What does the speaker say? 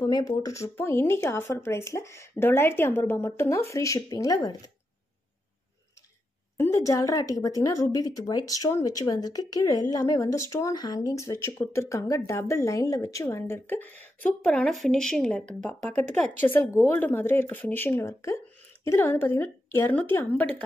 எப்பவுமே போட்டுட்ருப்போம். இன்றைக்கி ஆஃபர் ப்ரைஸில் 950 ரூபாய் மட்டும்தான் ஃப்ரீ ஷிப்பிங்கில் வருது. இந்த ஜால்ரா அட்டிக்கு பார்த்தீங்கன்னா Ruby with white stone வச்சு வந்திருக்கு. கீழே எல்லாமே வந்து ஸ்டோன் ஹேங்கிங்ஸ் வச்சு கொடுத்துருக்காங்க. டபுள் லைனில் வச்சு வந்திருக்கு. சூப்பரான ஃபினிஷிங்கில் இருக்குது. பக்கத்துக்கு HSL gold மாதிரி இருக்குது ஃபினிஷிங்கில் இருக்குது. இதில் வந்து பார்த்தீங்கன்னா 250.